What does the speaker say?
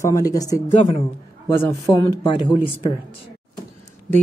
Former Lagos State Governor, was informed by the Holy Spirit. The